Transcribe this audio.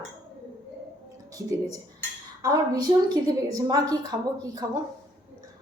খিদে পেয়েছে আমার, ভীষণ খিদে পেয়েছে। মা, কী খাবো কী খাবো?